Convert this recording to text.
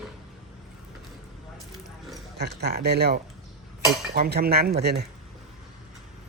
ทักษะได้แล้ว ฝึกความชำนาญมาเท่านี้